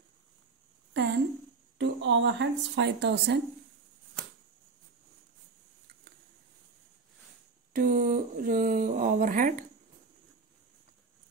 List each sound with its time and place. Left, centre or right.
1.8 s speech: right
7.7 s speech: right